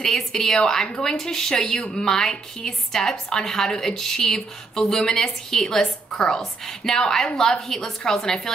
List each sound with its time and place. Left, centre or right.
0.0 s a woman's voice: centre